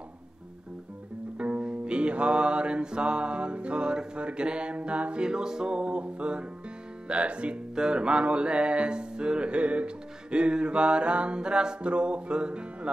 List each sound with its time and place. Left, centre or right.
1.6 s music: right
5.2 s music: centre
5.8 s music: right